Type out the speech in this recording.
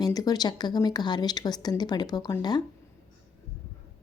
మెంతికూర చక్కగా మీకు హార్వెస్ట్కి వస్తుంది పడిపోకుండా.